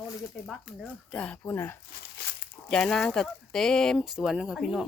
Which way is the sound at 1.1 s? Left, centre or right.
Centre.